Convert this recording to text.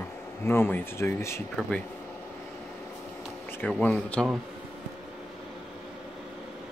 Normally to do this you'd probably just go one at a time.